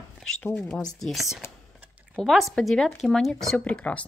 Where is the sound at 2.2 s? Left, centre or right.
Centre.